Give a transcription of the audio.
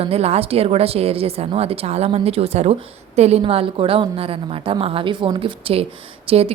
ఉంది. Last year కూడా share చేశాను, అది చాలామంది చూశారు, తెలియని వాళ్ళు కూడా ఉన్నారనమాట. మా హవి ఫోన్కి చేతి.